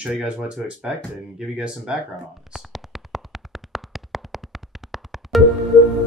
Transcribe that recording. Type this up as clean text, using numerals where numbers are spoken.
Show you guys what to expect and give you guys some background on this.